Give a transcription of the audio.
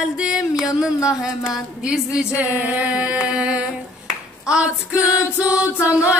Geldim yanına hemen gizlice. Atkı tutan o.